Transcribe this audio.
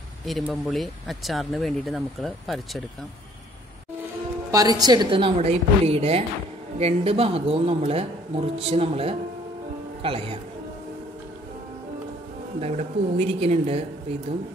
ഇരുമ്പമ്പുളി അച്ചാറിന് വേണ്ടിയിട്ട് നമുക്ക് പറിച്ചെടുക്കാം. പറിച്ചെടുത്ത് നമ്മുടെ ഈ പുളിയുടെ രണ്ട് ഭാഗവും നമ്മൾ മുറിച്ച് നമ്മൾ കളയാം. ഇവിടെ പൂവിരിക്കുന്നുണ്ട്. ഇതും.